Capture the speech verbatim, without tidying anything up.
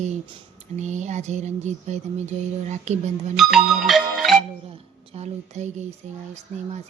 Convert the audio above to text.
અને આજે રંજીતભાઈ, તમે જોઈ રહ્યો, રાખી બાંધવાની તૈયારી ચાલુ ચાલુ થઈ ગઈ છે ગાઈસ. ને માસી.